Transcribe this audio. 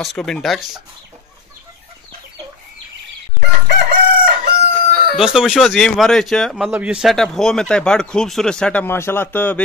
मस्कोबिन ducks. दोस्तों वुचो यम वरे मतलब यह सेटअप हो मे तह बड़ खूबसूरत सेटअप माशाअल्लाह। तो।